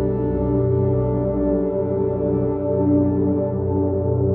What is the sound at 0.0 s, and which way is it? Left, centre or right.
Music, centre.